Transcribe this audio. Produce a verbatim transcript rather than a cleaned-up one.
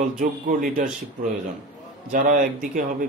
যোগ্য লিডারশিপ প্রয়োজন, যারা একদিকে হবে।